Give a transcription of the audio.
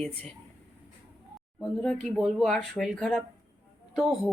দিয়েছে। বন্ধুরা কি বলবো আর, শরীর খারাপ তো।